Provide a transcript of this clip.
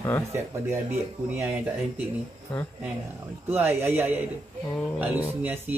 Nasihat pada adik aku ni yang tak cantik ni. Itu lah ayat-ayat dia. Halusinasi.